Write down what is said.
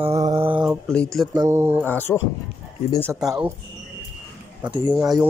Platelet ng aso, even sa tao. Pati nga yung